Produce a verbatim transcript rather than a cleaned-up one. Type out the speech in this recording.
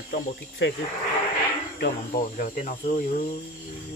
Trong bộ thịt xe chứ cho mà bộ rồi tên nó số.